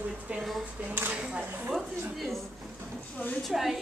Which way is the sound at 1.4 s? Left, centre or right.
Right.